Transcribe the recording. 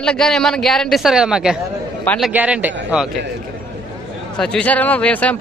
పండ్లకు కానీ ఏమైనా గ్యారంటీ ఇస్తారు కదా మాకే? పండ్లకు guarantee. Okay okay. So చూసారేమో వ్యవసాయం.